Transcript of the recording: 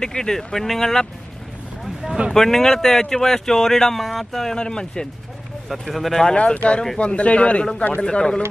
പെണ്ണുങ്ങളെ തേച്ച് പോയ സ്റ്റോറി ഇടാൻ മാത്രമാണ് ഒരു മനുഷ്യൻ. സത്യസന്ധനായ പല ആൾക്കാരും പന്തൽക്കാടുകളും കണ്ടൽക്കാടുകളും.